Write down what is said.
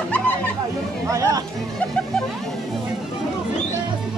Ah, ya.